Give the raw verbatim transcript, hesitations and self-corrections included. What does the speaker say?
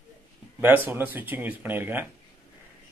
Base ஒன்று சுவிட்சிங் use பண்ணியிருக்கேன்.